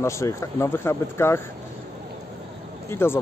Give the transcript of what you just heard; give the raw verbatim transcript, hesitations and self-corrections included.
Naszych nowych nabytkach i do zobaczenia.